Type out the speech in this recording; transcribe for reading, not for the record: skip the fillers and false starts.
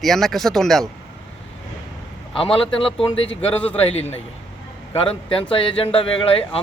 यांना कसं तोंड द्याल? आम्हाला त्यांना तोंड द्यायची गरजच राहिलेली नाही आहे, कारण त्यांचा एजेंडा वेगळा आहे.